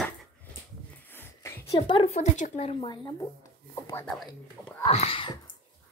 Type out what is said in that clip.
Все, пару фоточек нормально будет. Опа, давай. Опа.